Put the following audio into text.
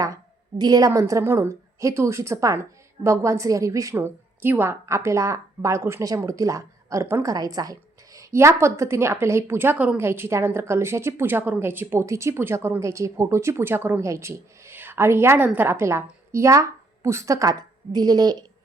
दिलेला मंत्र म्हणून हे तुळशीचं पान भगवान श्री हरी विष्णू किंवा आपल्याला बाळकृष्णाच्या मूर्तीला अर्पण करायचं आहे. या पद्धतीने आपल्याला ही पूजा करून घ्यायची. त्यानंतर कलशाची पूजा करून घ्यायची, पोथीची पूजा करून घ्यायची, फोटोची पूजा करून घ्यायची आणि यानंतर आपल्याला या पुस्तकात दिलेले.